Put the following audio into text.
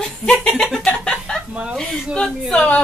Mawozo m ye. Kot sa.